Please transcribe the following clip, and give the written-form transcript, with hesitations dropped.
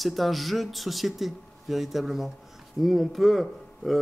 C'est un jeu de société, véritablement, où on peut